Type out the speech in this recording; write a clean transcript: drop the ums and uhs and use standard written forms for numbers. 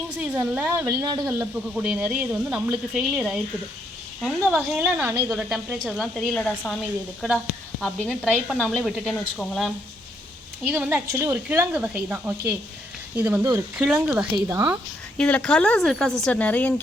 சீசனில் வெளிநாடுகளில் பூக்கக்கூடிய நிறைய இது வந்து நம்மளுக்கு ஃபெயிலியர் ஆயிருக்குது. அந்த வகையில் நான் இதோட டெம்பரேச்சர்லாம் தெரியலடா சாமி, இது எதுக்குடா அப்படின்னு ட்ரை பண்ணாமலே விட்டுட்டேன்னு வச்சுக்கோங்களேன். இது வந்து ஆக்சுவலி ஒரு கிழங்கு வகை தான். ஓகே, இது வந்து ஒரு கிழங்கு வகை தான். இதில் கலர்ஸ் இருக்கா சிஸ்டர் நிறையன்னு?